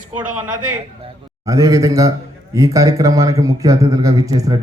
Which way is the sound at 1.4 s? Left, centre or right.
Centre.